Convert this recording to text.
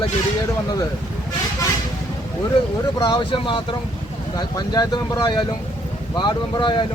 ഗതികേട് വന്നത്. ഒരു പ്രാവശ്യം മാത്രം പഞ്ചായത്ത് മെമ്പറായാലും വാർഡ് മെമ്പറായാലും.